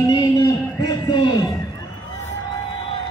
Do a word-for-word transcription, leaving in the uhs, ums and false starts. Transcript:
Nina Texas.